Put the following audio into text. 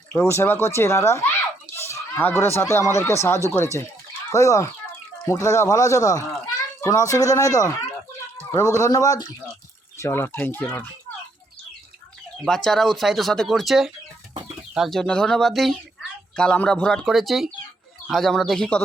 প্রভু সেবা করছি, এনারা আগ্রহের সাথে আমাদেরকে সাহায্য করেছে। কই গো, মুখটা দেখা, ভালো আছো তো? কোনো অসুবিধা নাই তো? প্রভুকে ধন্যবাদ। চলো, thank you Lord. বাচ্চারা উৎসাহিত সাথে করছে, তার জন্য ধন্যবাদ দিই। কাল আমরা ভরাট করেছি, আজ আমরা দেখি কত।